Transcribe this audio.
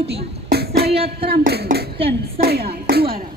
Saya terampil dan saya juara.